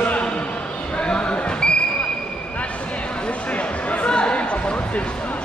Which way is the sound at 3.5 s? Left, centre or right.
Left.